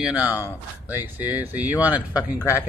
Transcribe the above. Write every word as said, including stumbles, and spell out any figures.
You know, like seriously, you want a fucking crackhead?